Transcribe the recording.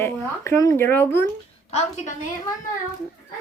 뭐야? 그럼 여러분 다음 시간에 만나요.